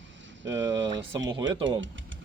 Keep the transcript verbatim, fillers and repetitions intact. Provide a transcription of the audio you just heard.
Е, самого этого.